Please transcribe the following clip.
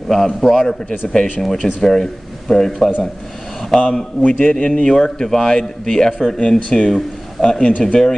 broader participation, which is very, very pleasant. We did in New York divide the effort into very